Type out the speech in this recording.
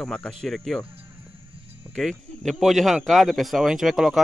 Macaxeira aqui, ó. Ok? Depois de arrancada, pessoal, a gente vai colocar